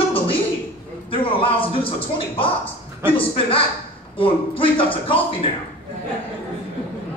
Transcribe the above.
Couldn't believe they were going to allow us to do this for $20. People spend that on 3 cups of coffee now.